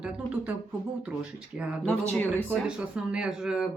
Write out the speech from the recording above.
Ну тут побув трошечки, а додому Навчилися. приходиш, основне ж.